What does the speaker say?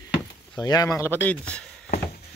So yan mga kalapatids.